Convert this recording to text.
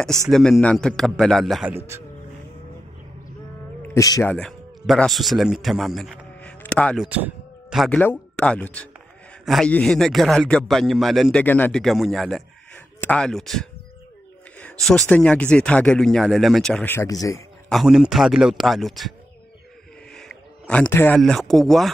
እስልምናን ትቀበላለህ አሉት። እሺ አለ፣ በራሱ ስለሚተማመን። ጣሉት፣ ታግለው ጣሉት። አይ ይሄ ነገር አልገባኝም አለ። እንደገና ድገሙኝ አለ። ጣሉት። ሶስተኛ ጊዜ ታገሉኝ አለ፣ ለመጨረሻ ጊዜ። አሁንም ታግለው ጣሉት። አንተ ያለህ ቁዋ።